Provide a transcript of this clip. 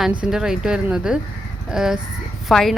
പ്ലാന്റ്സിന്റെ rate വരുന്നത് 5.